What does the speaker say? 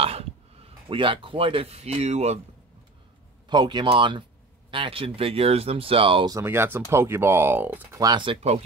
We got quite a few of Pokemon action figures themselves, and we got some Pokeballs. Classic Pokemon.